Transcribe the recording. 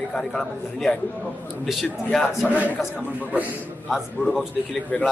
कार्यकाळामध्ये झालेली आहे. निश्चित या सगळ्या विकास कामांबरोबर आज बोरगावचं देखील एक वेगळा.